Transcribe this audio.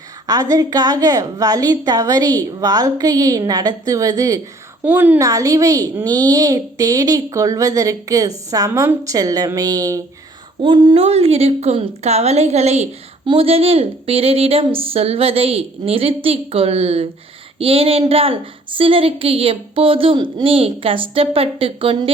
அதற்காக வழி தவறி வாழ்க்கையை நடத்துவது உன் அழிவை நீயே தேடிக் கொள்வதற்கு சமம் செல்லமே. உன்னுள் இருக்கும் கவலைகளை முதலில் பிறரிடம் சொல்வதை நிறுத்திக்கொள். ஏனென்றால் சிலருக்கு எப்போதும் நீ கஷ்டப்பட்டு கொண்டே.